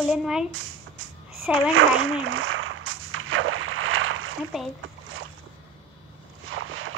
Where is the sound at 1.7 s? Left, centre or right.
Right.